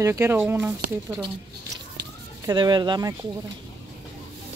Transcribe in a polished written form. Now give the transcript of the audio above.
Yo quiero una, sí, pero que de verdad me cubra.